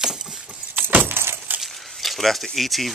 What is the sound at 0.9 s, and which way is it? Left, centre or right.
Keys jangling, right.